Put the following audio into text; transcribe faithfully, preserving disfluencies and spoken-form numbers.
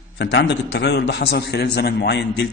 فانت عندك التغير ده حصل خلال زمن معين. دلتا.